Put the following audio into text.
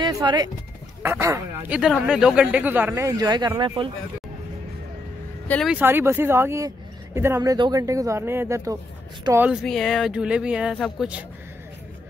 सारे इधर हमने 2 घंटे गुजारने हैं, एंजॉय करना है फुल। चले भाई, सारी बसेस आ गई हैं, इधर हमने 2 घंटे गुजारने हैं। इधर तो स्टॉल्स भी हैं, झूले भी हैं, सब कुछ।